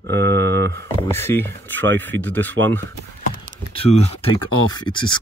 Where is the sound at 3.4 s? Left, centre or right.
Right.